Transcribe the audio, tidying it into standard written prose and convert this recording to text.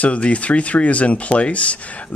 So the 3-3 is in place.